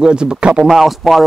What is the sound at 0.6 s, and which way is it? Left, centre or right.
Speech, centre.